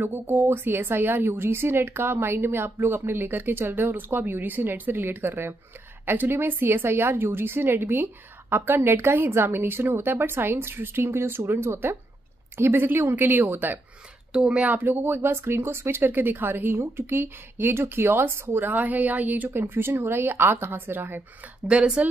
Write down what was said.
लोगों को CSIR UGC net का माइंड में आप लोग अपने लेकर के चल रहे हैं और उसको आप UGC net से रिलेट कर रहे हैं। एक्चुअली में CSIR UGC net भी आपका नेट का ही एग्जामिनेशन होता है, but science stream के जो स्टूडेंट्स होते हैं ये बेसिकली उनके लिए होता है। तो मैं आप लोगों को एक बार स्क्रीन को स्विच करके दिखा रही हूँ, क्योंकि ये जो कियोस हो रहा है या ये जो कंफ्यूजन हो रहा है ये आ कहाँ से रहा है। दरअसल।